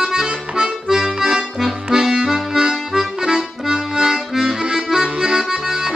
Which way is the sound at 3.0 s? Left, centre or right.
Centre.